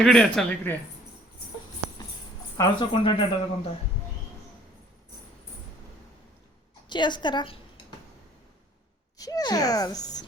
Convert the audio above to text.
इकडे ये, चल इकडे ये. आरूचा कोणता, टाटाचा कोणता? चेअर्स करा, चेअर्स.